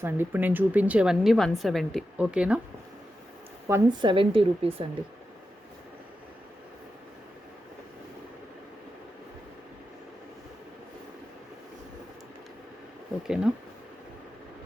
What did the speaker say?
అండి. ఇప్పుడు నేను చూపించేవన్నీ 170, ఓకేనా? 170 రూపీస్ అండి. ఓకేనా?